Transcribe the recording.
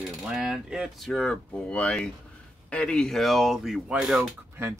Land, it's your boy, Eddie Hill, the White Oak Pent.